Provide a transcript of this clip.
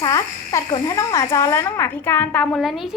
ตัดขนให้น้องหมาจรและน้องหมาพิการตามมูลนิธิ